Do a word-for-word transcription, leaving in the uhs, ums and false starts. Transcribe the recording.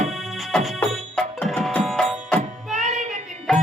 வாலிபத்தின்.